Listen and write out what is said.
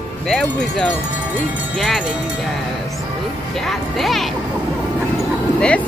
There we go. We got it, you guys. We got that. Let's